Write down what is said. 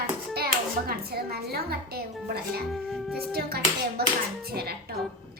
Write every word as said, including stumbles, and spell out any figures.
കട്ടയാവുമ്പോൾ കാണിച്ചു തരാം. നല്ലോണം കട്ടയാവുമ്പോഴല്ല, ജസ്റ്റ് കട്ടയാകുമ്പോൾ കാണിച്ചു തരാം കേട്ടോ.